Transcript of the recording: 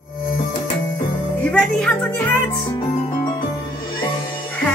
Are you ready? Hands on your head.